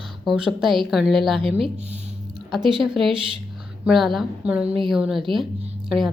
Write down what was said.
पाहू शकता, एक आणलेला आहे मी. अतिशय फ्रेश मिळाला म्हणून मी घेऊन आली आहे. आणि.